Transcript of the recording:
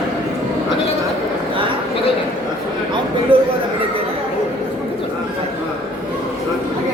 ಅವ್ನು ಬೆಂಗಳೂರಿಗೆ ಹೋದ ಬೆಳಿಗ್ಗೆ.